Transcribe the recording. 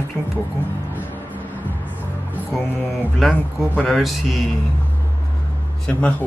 Mezclo un poco como blanco para ver si es más.